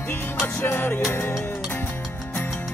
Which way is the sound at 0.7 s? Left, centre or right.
Left.